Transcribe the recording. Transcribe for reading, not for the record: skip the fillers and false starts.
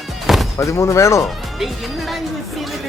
13 വേണോ?